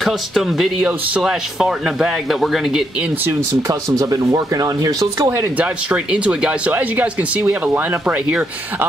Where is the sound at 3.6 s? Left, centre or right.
Right.